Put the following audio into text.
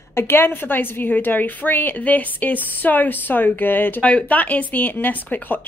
Again, for those of you who are dairy free, this is so, so good. So that is the Nesquik hot